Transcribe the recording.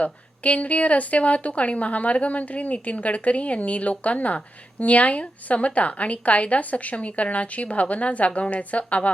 केंद्रीय रस्ते वाहतूक आणि महामार्ग मंत्री नितीन गडकरी यांनी लोकांना न्याय, समता आणि कायदा सक्षमीकरणाची भावना जागवण्याचं आवाहन.